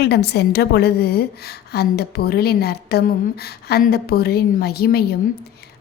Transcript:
சென்ற பொழுது அந்த பொருளின் அர்த்தமும் அந்த பொருளின் மகிமையும்.